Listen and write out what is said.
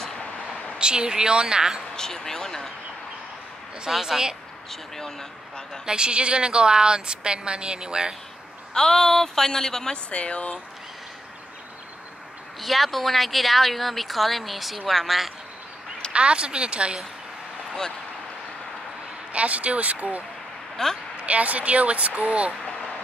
Chirriona. Chirriona. That's how you say it? Chirriona. Vaga. Like she's just gonna go out and spend money anywhere. Oh, finally by myself. Yeah, but when I get out, you're gonna be calling me and see where I'm at. I have something to tell you. What? It has to do with school. Huh? It has to deal with school.